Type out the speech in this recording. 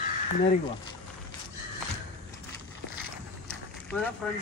നേരെ പോവാം. ഫ്രണ്ട്.